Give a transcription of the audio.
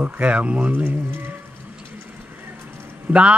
কেমনে?